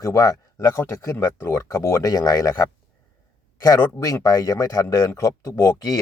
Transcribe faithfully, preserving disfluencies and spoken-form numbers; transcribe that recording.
คือว่าแล้วเขาจะขึ้นมาตรวจขบวนได้ยังไงล่ะครับ แค่รถวิ่งไปยังไม่ทันเดินครบทุกโบกี้